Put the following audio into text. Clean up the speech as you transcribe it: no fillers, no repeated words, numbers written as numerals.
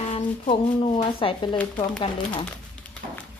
ผงนัวใส่ไปเลยพร้อมกันเลยค่ะ